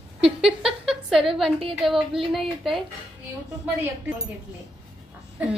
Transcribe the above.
सर्व बंटी येते, बबली नाही येते. युट्यूब मध्ये एकटी घेतले.